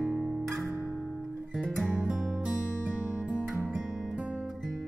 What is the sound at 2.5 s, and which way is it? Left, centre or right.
Music, centre.